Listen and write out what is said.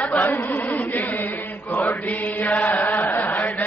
பங்கில் கொடிய.